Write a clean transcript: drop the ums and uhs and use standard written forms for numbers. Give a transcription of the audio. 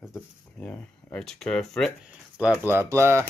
Of the, yeah, outer curve for it. Blah, blah, blah.